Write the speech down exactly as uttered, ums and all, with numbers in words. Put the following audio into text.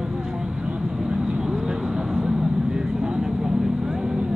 Mais ça n'a rien à voir avec.